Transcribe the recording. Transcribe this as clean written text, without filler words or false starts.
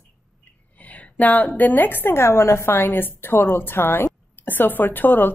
Now, the next thing I want to find is total time. So for total